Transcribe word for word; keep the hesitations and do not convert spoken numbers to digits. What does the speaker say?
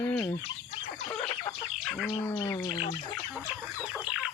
อืม